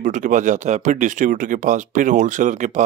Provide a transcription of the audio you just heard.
के पास जाता है, फिर डिस्ट्रीब्यूटर के पास, फिर होलसेलर के पास।